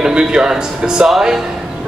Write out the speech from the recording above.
Gonna move your arms to the side.